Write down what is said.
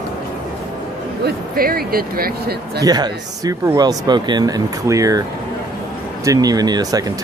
With very good directions. Yeah, super well spoken and clear. Didn't even need a second.